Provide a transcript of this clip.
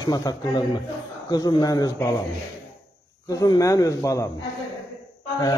Başıma taqqıldatma. Qızım mənim öz balamdır. Qızım mənim öz balamdır. Hə.